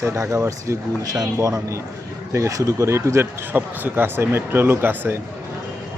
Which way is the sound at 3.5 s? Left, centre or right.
Right.